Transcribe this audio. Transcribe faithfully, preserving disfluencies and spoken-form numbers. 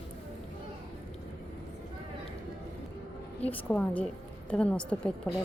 І в складі дев'яносто п'ять.